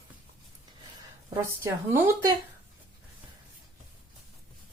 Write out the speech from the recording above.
Розтягнути.